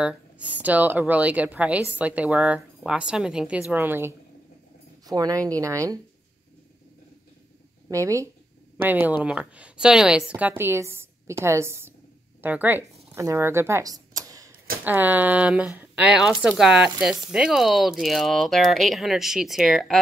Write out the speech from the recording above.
Still a really good price, like they were last time. I think these were only $4.99. Maybe? Maybe a little more. So anyways, got these because they're great and they were a good price. I also got this big old deal. There are 800 sheets here.